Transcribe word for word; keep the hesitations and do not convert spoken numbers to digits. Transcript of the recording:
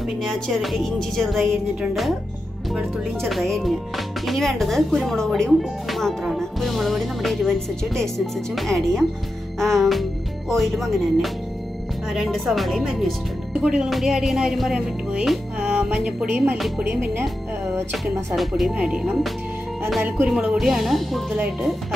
പിന്നെ ചെറിയ ഇഞ്ചി ചെറുതായി അരിഞ്ഞിട്ടുണ്ട്, വെളുത്തുള്ളിയും ചെറുതായി അരിഞ്ഞ്. ഇനി വേണ്ടത് കുരുമുളക് പൊടിയും ഉപ്പും മാത്രമാണ്. കുരുമുളക് പൊടി നമ്മുടെ എരിവനുസരിച്ച് ടേസ്റ്റ് അനുസരിച്ചും ആഡ് ചെയ്യാം. ഓയിലും അങ്ങനെ തന്നെ. രണ്ട് സവാളയും അരിഞ്ഞു വെച്ചിട്ടുണ്ട്. പൊടികളും കൂടി ആഡ് ചെയ്യണ കാര്യം പറയാൻ വിട്ടുപോയി. മഞ്ഞപ്പൊടിയും മല്ലിപ്പൊടിയും പിന്നെ ചിക്കൻ മസാലപ്പൊടിയും ആഡ് ചെയ്യണം. എന്നാലും കുരുമുളക് പൊടിയാണ് കൂടുതലായിട്ട്.